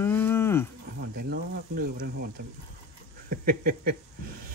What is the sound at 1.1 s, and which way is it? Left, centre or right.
Speech, right.